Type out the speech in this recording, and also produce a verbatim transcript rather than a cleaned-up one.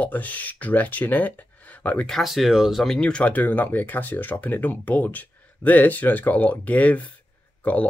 Of stretch in it. Like with Casio's, I mean, you try doing that with a Casio strap and it don't budge. This, you know, it's got a lot of give, got a lot.